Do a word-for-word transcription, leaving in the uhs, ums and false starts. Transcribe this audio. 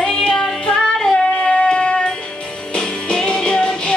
Jan pa rin.